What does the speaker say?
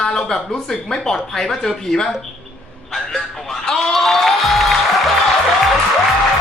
เราแบบรู้สึกไม่ปลอดภัยป่ะเจอผีป่ะ อันนั้นน่ากลัว อ๋อ